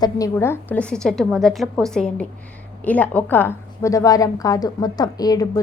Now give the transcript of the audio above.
అంతటిని కూడా తులసి చెట్టు మొదట్లో పోసేయండి. ఇలా ఒక బుధవారం కాదు, మొత్తం 7.